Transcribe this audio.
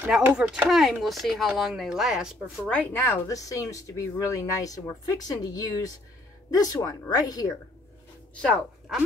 Now, over time, we'll see how long they last, but for right now, this seems to be really nice, and we're fixing to use this one right here. So, I'm